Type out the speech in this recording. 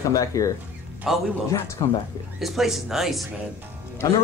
Come back here. Oh, we will. You have to come back here. This place is nice, man. I remember.